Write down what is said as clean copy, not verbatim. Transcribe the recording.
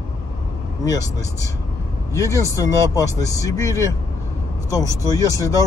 Местность. Единственная опасность Сибири в том, что если дорога